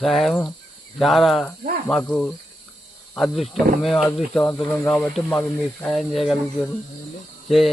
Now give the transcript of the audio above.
సహాయం చాలా మాకు అదృష్టం, మేము అదృష్టవంతులం కాబట్టి మాకు మీరు సహాయం చేయగలుగుతారు.